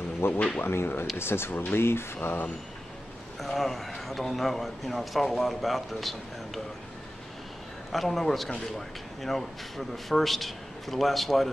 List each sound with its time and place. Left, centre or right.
0.2 s speech: left
3.3 s speech: centre
7.9 s speech: centre